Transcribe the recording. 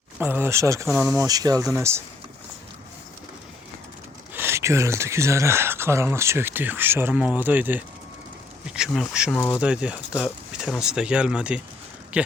Arkadaşlar, kanalıma hoş geldiniz. Görüldük üzere karanlık çöktü. Kuşlarım havadaydı. Bir küme kuşum havadaydı. Hatta bir tanesi de gelmedi. Gel.